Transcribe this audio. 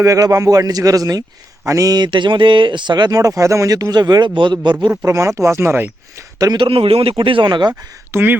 वेगळा बांबू काढण्याची गरज नाही आणि त्याच्यामध्ये सगळ्यात मोठा फायदा म्हणजे तुमचा वेळ भरपूर प्रमाणात वाचणार आहे. तर मित्रांनो, व्हिडिओमध्ये कुठे जाऊ नका तुम्ही.